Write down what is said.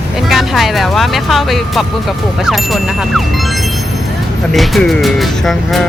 เป็นการถ่ายแบบว่าไม่เข้าไปปรับปรุงกับฝูงประชาชนนะคะ อันนี้คือช่างภาพ